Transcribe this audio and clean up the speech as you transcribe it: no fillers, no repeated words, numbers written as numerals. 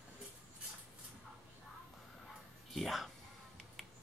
Yeah.